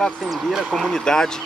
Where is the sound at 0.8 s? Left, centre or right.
Centre.